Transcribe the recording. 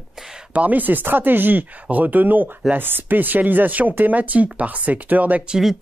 Parmi ces stratégies, retenons la spécialisation thématique par secteur d'activité.